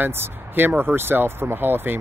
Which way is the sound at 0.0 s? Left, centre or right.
Right.